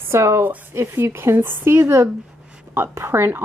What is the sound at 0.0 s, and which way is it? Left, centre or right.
Speech, right.